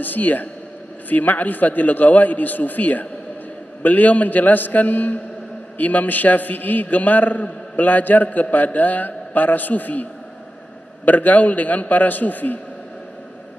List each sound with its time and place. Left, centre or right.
0.0 s a man's voice: left
11.1 s a man's voice: left